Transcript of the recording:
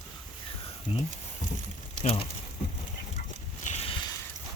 응? 야.